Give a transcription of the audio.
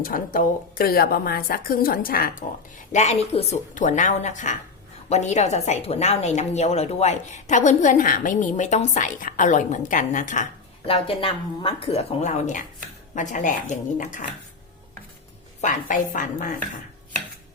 ช้อนโต๊ะเกลือประมาณสักครึ่งช้อนชาก่อน และอันนี้คือถั่วเน่านะคะ วันนี้เราจะใส่ถั่วเน่าในน้ำเงี้ยวเราด้วย ถ้าเพื่อนๆหาไม่มีไม่ต้องใส่ค่ะ อร่อยเหมือนกันนะคะ เราจะนำมะเขือของเราเนี่ย มาแฉลบอย่างนี้นะคะ ฝานไปฝานมาค่ะ